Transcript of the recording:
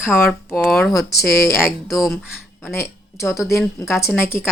খাওয়ার পর হচ্ছে একদম মানে যতদিন গাছে নাকি।